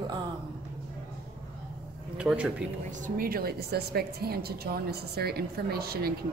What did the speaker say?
Torture people. To mutilate the suspect's hand to draw necessary information and.